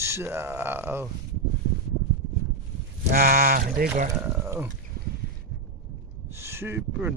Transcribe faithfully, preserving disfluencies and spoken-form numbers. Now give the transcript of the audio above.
Zo. Ja, dik hoor. Super.